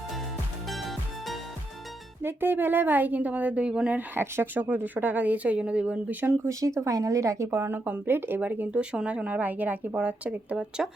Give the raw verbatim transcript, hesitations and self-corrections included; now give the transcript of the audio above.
দেখতেই পেলে ভাই কিন্তু আমাদের দুই বোনের একশো একশো করে দুশো টাকা দিয়েছে, ওই জন্য দুই বোন ভীষণ খুশি। তো ফাইনালি রাখি পরানো কমপ্লিট। এবার কিন্তু সোনা সোনার ভাইকে রাখি পরাচ্ছে, দেখতে পাচ্ছ।